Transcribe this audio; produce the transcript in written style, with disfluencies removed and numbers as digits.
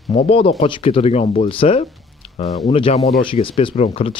Mabodo qochib ketadigan bo'lsa, uni jamoadoshiga спецприём kiritish.